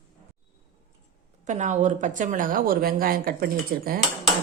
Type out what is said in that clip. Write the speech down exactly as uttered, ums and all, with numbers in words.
இப்போ நான் ஒரு பச்சை மிளகாய், ஒரு வெங்காயம் கட் பண்ணி வச்சுருக்கேன்.